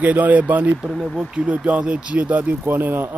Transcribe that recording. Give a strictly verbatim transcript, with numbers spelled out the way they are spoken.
Dans les bandits, prenez vos kilos et puis on se tue, toi tu connais, non.